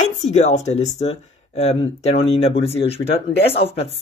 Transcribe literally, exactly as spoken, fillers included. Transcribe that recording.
Einzige auf der Liste, ähm, der noch nie in der Bundesliga gespielt hat. Und der ist auf Platz